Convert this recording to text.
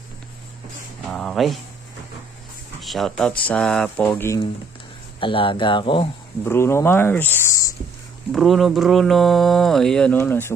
Okay. Shout out sa poging alaga ko, Bruno Mars. Bruno, Bruno. Ayan oh.